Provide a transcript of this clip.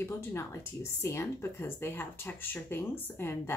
People do not like to use sand because they have texture things and that